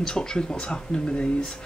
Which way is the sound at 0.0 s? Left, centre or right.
Centre.